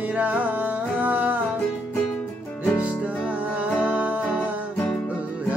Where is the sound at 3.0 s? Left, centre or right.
Right.